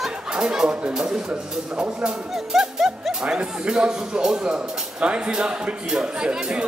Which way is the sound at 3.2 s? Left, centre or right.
Centre.